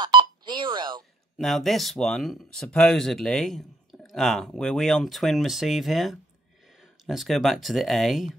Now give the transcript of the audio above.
0. Now this one, supposedly, were we on twin receive here? Let's go back to the A.